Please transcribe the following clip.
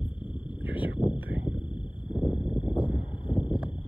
Here's your thing.